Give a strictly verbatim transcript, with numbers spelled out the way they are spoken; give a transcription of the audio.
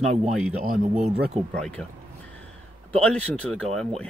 No way that I'm a world record breaker. But I listened to the guy and what he